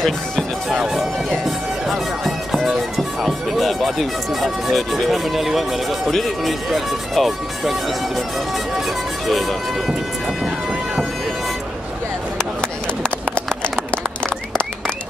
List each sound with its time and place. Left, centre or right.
0.0 s speech: centre
0.7 s speech: centre
1.9 s bagpipes: centre
3.0 s speech: centre
9.3 s speech: centre
14.2 s a sound: centre